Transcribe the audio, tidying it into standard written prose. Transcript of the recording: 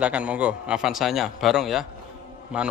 Silakan monggo Avanzanya barong ya.